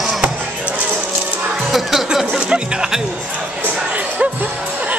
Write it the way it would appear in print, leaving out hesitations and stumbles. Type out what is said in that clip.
Eyes.